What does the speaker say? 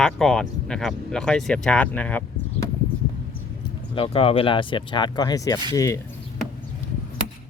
ก่อนนะครับ แล้วค่อยเสียบชาร์จนะครับ แล้วก็เวลาเสียบชาร์จก็ให้เสียบที่